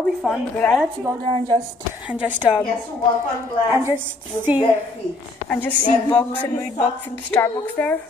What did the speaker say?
Be fun because I like to go there and just see books and read books in Starbucks there.